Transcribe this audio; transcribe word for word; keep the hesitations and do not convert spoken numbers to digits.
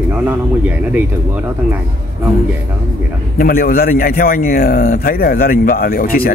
Nó nó nó không có về, nó đi từ bữa đó tới nay, nó không về đó, không về đó. Nhưng mà liệu gia đình anh, theo anh thấy là gia đình vợ liệu chia sẻ?